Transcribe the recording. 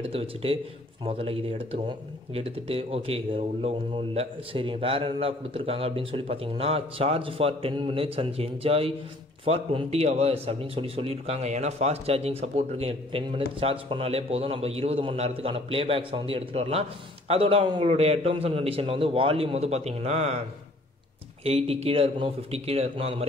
எடுத்து வச்சுட்டு முதல்ல இதை எடுத்துருவோம். எடுத்துகிட்டு ஓகே, இதில் உள்ள ஒன்றும் இல்லை. சரி, வேறு என்ன கொடுத்துருக்காங்க அப்படின்னு சொல்லி பார்த்தீங்கன்னா, charge for 10 minutes and enjoy for 20 hours அப்படின்னு சொல்லியிருக்காங்க. ஏன்னா fast charging support இருக்குது. 10 மினிட்ஸ் சார்ஜ் பண்ணாலே போதும், நம்ம 20 மணி நேரத்துக்கான ப்ளேபேக்ஸை வந்து எடுத்துகிட்டு வரலாம். அதோட அவங்களுடைய டேர்ம்ஸ் அண்ட் கண்டிஷனில் வந்து வால்யூம் வந்து பார்த்தீங்கன்னா 80 கீழே இருக்கணும், 50 கீழே இருக்கணும், அந்த மாதிரி.